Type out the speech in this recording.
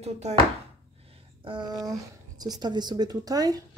Tutaj zostawię sobie tutaj.